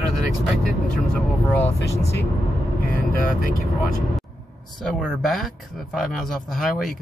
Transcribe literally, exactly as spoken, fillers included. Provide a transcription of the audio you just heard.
Better than expected in terms of overall efficiency, and uh, thank you for watching. So we're back, the five miles off the highway. You can